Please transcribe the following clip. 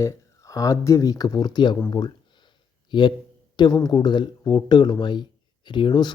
ആദ്യ വീക്ക് പൂർത്തിയാകുമ്പോൾ ഏറ്റവും കൂടുതൽ വോട്ടുകളുമായി രേണു.